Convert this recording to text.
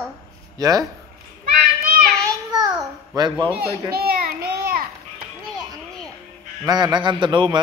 យេ វែងវងស្អីគេ នេះនេះនេះអានេះ ហ្នឹងអាហ្នឹងអន្តនូមែន។